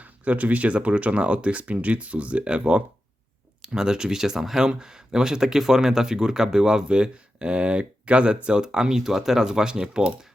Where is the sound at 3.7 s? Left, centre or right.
Centre.